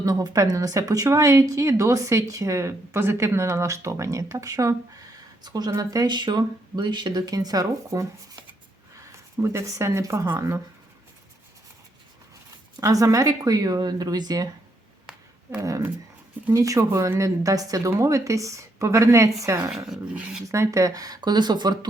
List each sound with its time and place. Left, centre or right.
0.0 s speech: right
5.4 s speech: right
9.1 s speech: right
10.2 s speech: right
12.8 s speech: right
15.5 s speech: right
20.1 s speech: centre
20.5 s speech: right